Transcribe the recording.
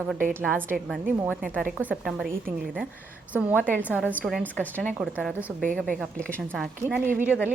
Date, last date ಬಂದು 30ನೇ ತಾರೀಕು September ಈ ತಿಂಗಳಿದೆ. ಸೊ 37,000 ಸ್ಟೂಡೆಂಟ್ಸ್ಗಷ್ಟೇ ಕೊಡ್ತಾ ಇರೋದು. ಸೊ ಬೇಗ ಬೇಗ ಅಪ್ಲಿಕೇಶನ್ಸ್ ಹಾಕಿ. ನಾನು ಈ ವಿಡಿಯೋದಲ್ಲಿ.